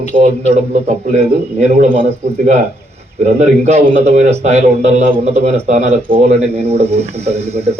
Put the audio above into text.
కోరుకోవడంలో తప్పు లేదు. నేను కూడా మనస్ఫూర్తిగా మీరందరూ ఇంకా ఉన్నతమైన స్థాయిలో ఉండాలా, ఉన్నతమైన స్థానాలకు పోవాలని నేను కూడా కోరుకుంటాను. ఎందుకంటే.